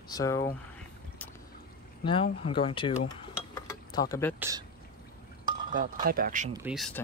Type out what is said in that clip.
So now I'm going to talk a bit about the type action at least.